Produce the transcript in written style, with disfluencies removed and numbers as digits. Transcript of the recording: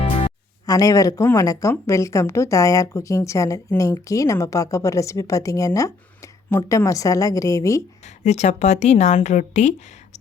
அனைவருக்கும் வணக்கம். Welcome to Thayar cooking channel. இன்றைக்கி நம்ம பார்க்க போகிற ரெசிபி பார்த்திங்கன்னா முட்டை மசாலா கிரேவி. இது சப்பாத்தி, நான் ரொட்டி,